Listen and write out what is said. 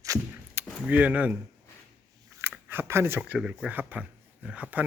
위에는 합판이 적재될 거예요. 합판. 합판.